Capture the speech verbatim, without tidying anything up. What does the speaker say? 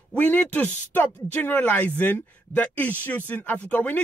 We need to stop generalizing the issues in Africa. We need